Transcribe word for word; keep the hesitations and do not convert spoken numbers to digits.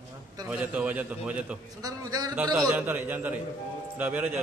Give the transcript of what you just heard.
Awas jatuh, awas jatuh, awas jatuh. Sebentar dulu, jangan Bentar, bentar, jangan tarik, jangan tarik. Udah biar aja.